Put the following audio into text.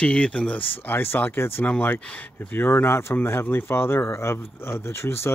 Teeth and the eye sockets, and I'm like, if you're not from the Heavenly Father or of the true